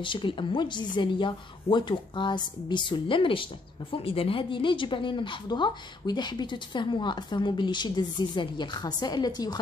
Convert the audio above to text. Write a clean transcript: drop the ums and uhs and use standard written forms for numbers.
شكل أمواج زلزالية وتقاس بسلم ريشتر. مفهوم؟ إذا هذه لا يجب علينا نحفظها، وإذا حبيتوا تفهموها افهموا باللي شدة الزلزال هي الخسائر التي.